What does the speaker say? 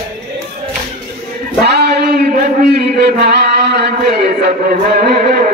भाई भतीजे भांजे सब हो।